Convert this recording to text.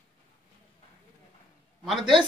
మన దేశ.